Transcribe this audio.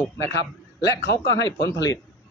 กนะครับ และเขาก็ให้ผลผลิต